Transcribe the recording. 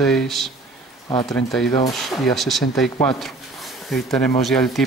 A32 y A64. Ahí tenemos ya el tipo.